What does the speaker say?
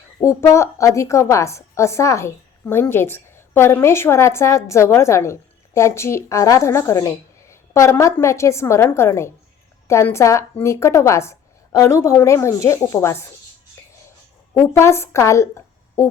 उप अधिक वास असा आहे. म्हणजेच परमेश्वराचा जवळ जाणे, त्याची आराधना करणे, परमात्म्याचे स्मरण करणे, त्यांचा निकटवास अनुभवणे म्हणजे उपवास. उपास काल.